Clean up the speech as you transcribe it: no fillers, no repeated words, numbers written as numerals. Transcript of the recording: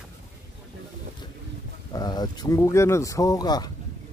중국에는 소가.